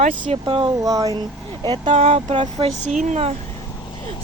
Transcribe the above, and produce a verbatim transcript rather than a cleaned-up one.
Proline. Это професійна.